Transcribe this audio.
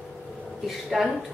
Ich stand.